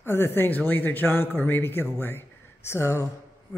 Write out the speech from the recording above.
Other things we'll either junk or maybe give away. So.